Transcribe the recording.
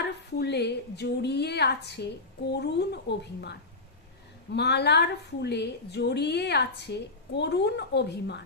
ফুলে জড়িয়ে আছে করুণ অভিমান, মালার ফুলে জড়িয়ে আছে করুণ অভিমান।